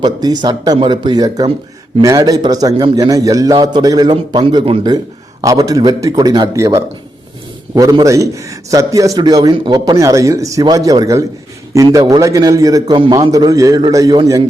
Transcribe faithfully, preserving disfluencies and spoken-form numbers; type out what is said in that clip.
உற்பத்தி, சட்ட மறுப்பு இயக்கம், மேடை பிரசங்கம் என எல்லா துறைகளிலும் பங்கு கொண்டு அவற்றில் வெற்றி கொடி நாட்டியவர். ஒருமுறை சத்யா ஸ்டுடியோவின் ஒப்பனை அறையில் சிவாஜி அவர்கள், இந்த உலகினில் இருக்கும் மாந்தருள் ஏழுடையோன் எங்கள்.